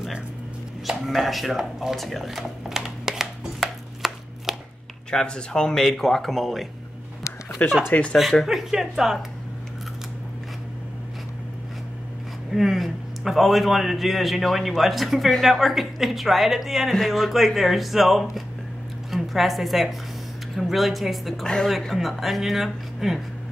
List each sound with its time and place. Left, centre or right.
0.8 s speech: centre
3.5 s chopping: centre
5.1 s a man's voice: centre
7.6 s speech: left
8.5 s speech: centre
12.5 s a man's voice: centre